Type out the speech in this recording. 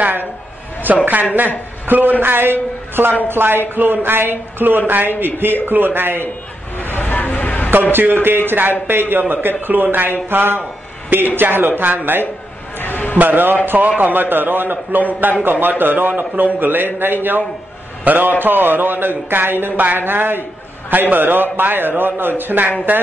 ច្រើនសំខាន់ណាស់ ខ្លួនឯងថ្លឹងថ្លែងខ្លួនឯង ខ្លួនឯងវិភាគខ្លួនឯង កុំជឿគេច្រើនពេក យកមកគិតខ្លួនឯងផង។ ពាក្យចាស់លោកថាម៉េច? បើរកធម៌ក៏មកទៅរកនៅភ្នំដិន ក៏មកទៅរកនៅភ្នំកលែនអីញោម រកធម៌រកនៅកាយនឹងបានហើយ ហើយបើរកបាយរកនៅឆ្នាំងទៅ។